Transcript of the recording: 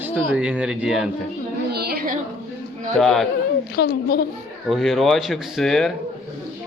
Тут інгредієнти? Ні. Так. Огірочок, сир.